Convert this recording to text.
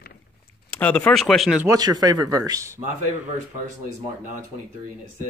The first question is, what's your favorite verse? My favorite verse personally is Mark 9:23, and it says,